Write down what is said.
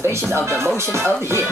Of the motion of here.